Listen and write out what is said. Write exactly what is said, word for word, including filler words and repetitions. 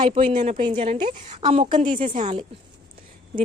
అయిపోయింది అన్నప్పుడు ఏం చేయాలంటే ఆ మొక్కను తీసేసేయాలి.